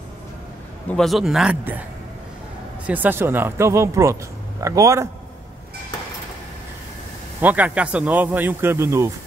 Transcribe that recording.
Não vazou nada. Sensacional. Então vamos pronto. Agora, uma carcaça nova e um câmbio novo.